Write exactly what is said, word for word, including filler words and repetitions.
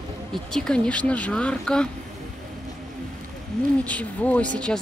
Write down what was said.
Идти, конечно, жарко. Ну ничего, сейчас.